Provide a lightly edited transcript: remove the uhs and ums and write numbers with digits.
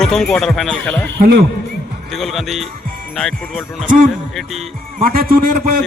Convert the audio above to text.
প্রথম quarter final খেলা। Hello, Dighalkandi night football টুর্নামেন্টের এটি মাঠে চুনের প্রয়োগ।